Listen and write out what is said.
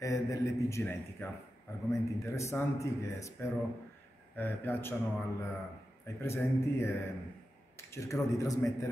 E dell'epigenetica. Argomenti interessanti che spero piacciano ai presenti e cercherò di trasmettere.